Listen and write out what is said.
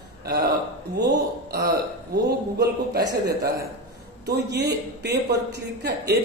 वो गूगल को पैसे देता है। तो ये पे पर क्लिक का एक।